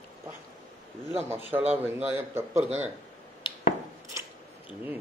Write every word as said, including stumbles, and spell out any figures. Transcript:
ஃபுல்லாக மசாலா, வெங்காயம், பெப்பர் தாங்க. ம்.